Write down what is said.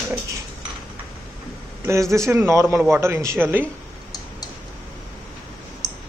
Right. Place this in normal water initially.